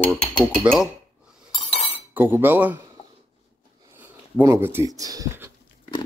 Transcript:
For Cocobelle. Cocobella. Bon appetit.